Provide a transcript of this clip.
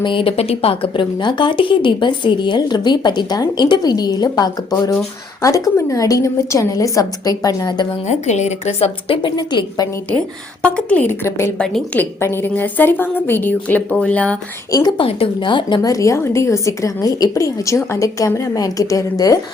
இதை பற்றி பார்க்க போகிறோம்னா கார்த்திகை தீபம் சீரியல் ரிவ்யூ பற்றி தான் இந்த வீடியோவில் பார்க்க போகிறோம். அதுக்கு முன்னாடி நம்ம சேனலை சப்ஸ்கிரைப் பண்ணாதவங்க கீழே இருக்கிற சப்ஸ்கிரைப் பண்ண கிளிக் பண்ணிவிட்டு பக்கத்தில் இருக்கிற பெல் பட்டனை கிளிக் பண்ணிடுங்க. சரி வாங்க வீடியோக்குள்ளே போகலாம். இங்கே பார்த்தோம்னா நம்ம ரியா வந்து யோசிக்கிறாங்க, எப்படியாச்சும் அந்த கேமராமேன் கிட்ட இருந்து